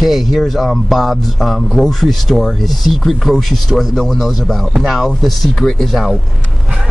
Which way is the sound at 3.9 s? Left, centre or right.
Centre.